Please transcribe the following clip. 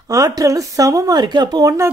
ஆற்றலும் சமமாக இருக்குது. அப்போ ஒன்றா.